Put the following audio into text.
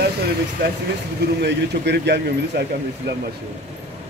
Neler söylemek istersiniz bu durumla ilgili? Çok garip gelmiyor muydu? Serkan Bey, sizden başlayalım.